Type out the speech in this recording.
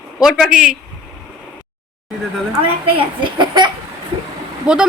ওট পাখি। আমার একটাই আছে। প্রথম।